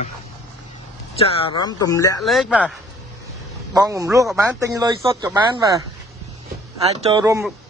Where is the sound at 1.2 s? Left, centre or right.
Centre.